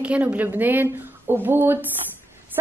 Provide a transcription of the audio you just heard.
كانوا بلبنان و Boots.